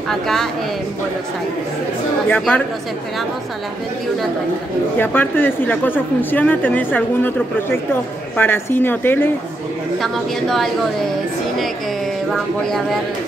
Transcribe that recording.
Acá en Buenos Aires. Así que los esperamos a las 21:30. Y aparte de Si la cosa funciona, ¿tenés algún otro proyecto para cine o tele? Estamos viendo algo de cine que voy a ver.